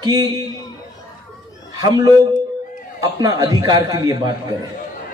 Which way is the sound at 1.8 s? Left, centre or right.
Centre.